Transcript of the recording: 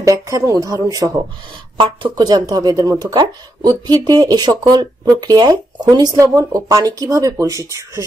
ব্যাখ্যা এবং উদাহরণ সহ পার্থক্য জানতে হবে এদের মধ্যকার। উদ্ভিদে এ সকল প্রক্রিয়ায় খনিজ লবণ ও পানি কিভাবে পরিশোষিত।